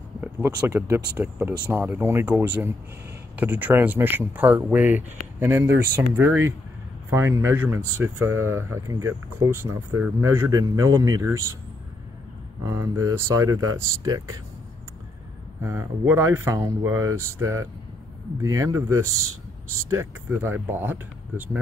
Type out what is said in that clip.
It looks like a dipstick, but it's not. It only goes in to the transmission part way. And then there's some very fine measurements, if I can get close enough. They're measured in millimeters on the side of that stick. What I found was that the end of this stick that I bought, this